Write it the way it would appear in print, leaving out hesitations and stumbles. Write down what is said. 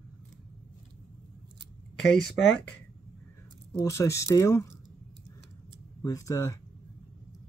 Case back, also steel, with the